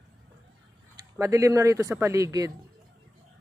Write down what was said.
Madilim na rito sa paligid.